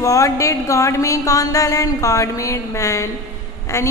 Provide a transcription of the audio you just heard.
What did God make on the land? God made man.